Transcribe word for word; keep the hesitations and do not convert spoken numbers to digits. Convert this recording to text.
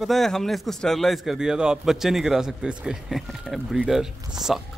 पता है हमने इसको स्टरलाइज कर दिया तो आप बच्चे नहीं करा सकते इसके। ब्रीडर सक।